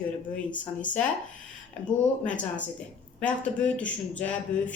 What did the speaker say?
Görə böyük insan isə bu məcazidir. Və yaxud da böyük düşüncə, böyük.